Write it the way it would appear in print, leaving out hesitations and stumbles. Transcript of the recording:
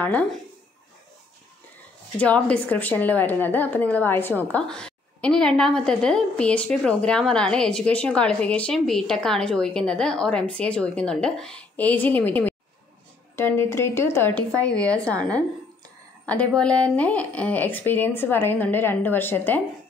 ആണ് ജോബ് ഡിസ്ക്രിപ്ഷനിൽ വരുന്നത്. അപ്പോൾ നിങ്ങൾ വായിച്ചു നോക്കുക. ഇനി രണ്ടാമത്തേത് PHP പ്രോഗ്രാമറാണ്. Education qualification BTech ആണ് ചോദിക്കുന്നത്, or MCA ചോദിക്കുന്നുണ്ട്. Age limit 23 to 35 years ആണ്. അതേപോലെ തന്നെ എക്സ്പീരിയൻസ് പറയുന്നുണ്ട് 2 വർഷത്തെ.